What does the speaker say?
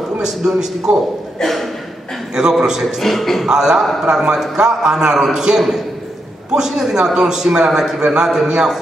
Πούμε συντονιστικό. Εδώ προσέξτε. Αλλά πραγματικά αναρωτιέμαι πώς είναι δυνατόν σήμερα να κυβερνάτε μια